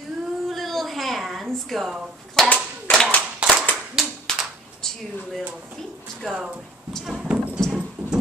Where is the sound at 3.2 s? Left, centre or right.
Centre.